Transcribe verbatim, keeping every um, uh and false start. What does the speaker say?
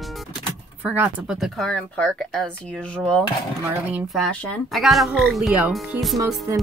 Forgot to put the car in park as usual, Marlene fashion. I got a whole Leo. He's most